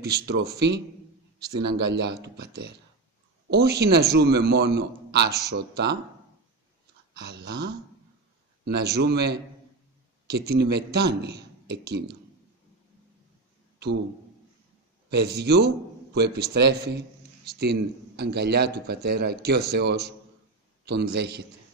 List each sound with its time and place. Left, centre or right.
0.0 s a man's voice: right
7.2 s a man's voice: right
15.0 s a man's voice: right